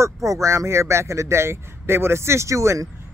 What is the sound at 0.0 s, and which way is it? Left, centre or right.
Speech, right.